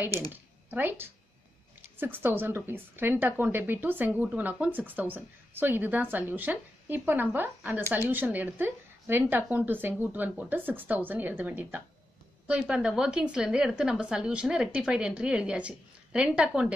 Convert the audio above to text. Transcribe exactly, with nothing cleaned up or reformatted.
Entry, right? Six thousand rupees. Rent account debit to Senguttuvan account six thousand. So இதுதான் solution. இப்போ நம்ம அந்த solution எடுத்து rent account to Senguttuvan போட்டு six thousand எழுத வேண்டியதுதான். ஸோ இப்போ அந்த ஒர்க்கிங்ஸ்லேருந்து எடுத்து நம்ம சொல்யூஷனை ரெக்டிஃபைட் என்ட்ரி எழுதியாச்சு. Rent account.